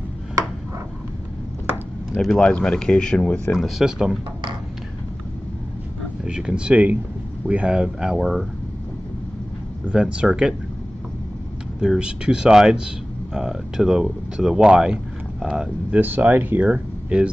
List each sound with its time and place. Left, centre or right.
2.2 s speech: centre
3.5 s speech: centre
6.2 s speech: centre
9.8 s speech: centre
11.8 s speech: centre
15.9 s speech: right
16.6 s speech: centre